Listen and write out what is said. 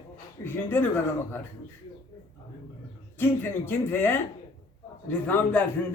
Üçünde de gada bakarsınız. Kimsenin kimseye hesap dersin.